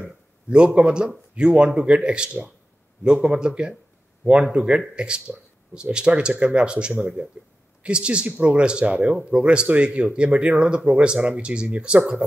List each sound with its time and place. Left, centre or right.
0.5 s speech: centre